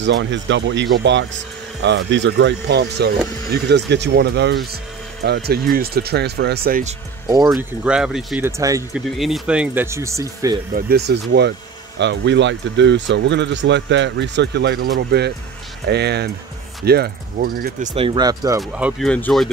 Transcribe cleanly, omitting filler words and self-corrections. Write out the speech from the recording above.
On his double eagle box. These are great pumps, so you can just get you one of those to use to transfer SH, or you can gravity feed a tank. You can do anything that you see fit, but this is what we like to do. So we're gonna just let that recirculate a little bit, and yeah, we're gonna get this thing wrapped up. I hope you enjoyed the